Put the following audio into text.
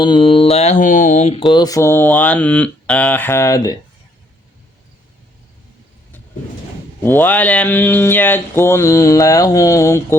له কুফুয়ান আহাদ। ওয়ালাম ইয়াকুন লাহু।